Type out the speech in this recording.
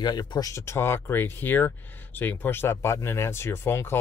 You got your push to talk right here, so you can push that button and answer your phone call.